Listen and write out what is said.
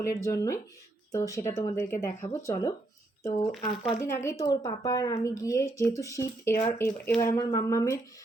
জন্যই, তো সেটা তোমাদেরকে দেখাবো, চলো। তো কদিন আগেই তো ওর পাপা আর আমি গিয়ে, যেহেতু শীত, এবার আমার মাম্মামের।